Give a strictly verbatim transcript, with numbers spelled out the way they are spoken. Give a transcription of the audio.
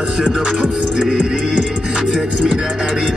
I should've posted it. Text me to add it.